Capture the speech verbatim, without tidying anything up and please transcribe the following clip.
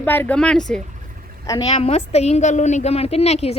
બાર ગમાણ છે અને આ મસ્ત ઈંગલુની ગમાણ કરી નાખી છે.